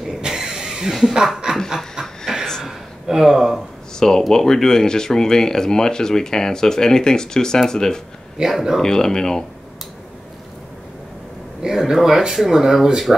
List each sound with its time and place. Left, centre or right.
0.2 s vehicle: centre
1.0 s speech: centre
2.6 s a sound: centre
3.9 s speech: centre
8.4 s speech: centre
8.8 s speech: centre
11.6 s speech: centre